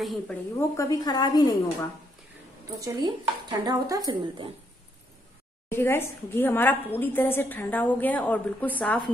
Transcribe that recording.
नहीं पड़ेगी, वो कभी खराब ही नहीं होगा। तो चलिए ठंडा होता है फिर मिलते हैं। देखिए गाइस, घी हमारा पूरी तरह से ठंडा हो गया है और बिल्कुल साफ।